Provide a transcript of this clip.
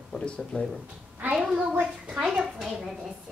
What is the flavor? I don't know what kind of flavor this.